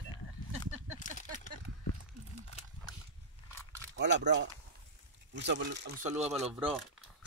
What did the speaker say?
Hola, bro. Un saludo para los bro.